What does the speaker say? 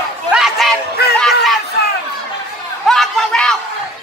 That's it! That's it! Come on, Ralph!